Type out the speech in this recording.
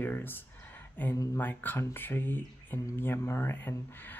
Years in my country, in Myanmar, and